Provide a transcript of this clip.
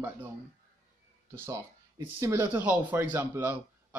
Back down to soft. It's similar to how, for example, a